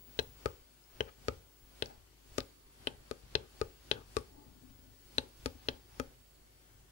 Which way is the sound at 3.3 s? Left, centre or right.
Left.